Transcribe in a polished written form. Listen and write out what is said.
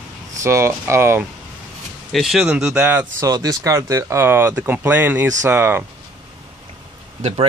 So it shouldn't do that. So this car, the complaint is the brake.